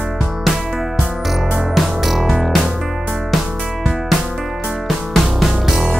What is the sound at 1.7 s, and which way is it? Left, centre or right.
Music, centre.